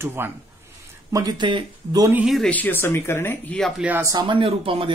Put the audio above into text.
To 1. मग इथे दोन्हीही रेषीय समीकरणे ही आपल्या सामान्य रूपामध्ये.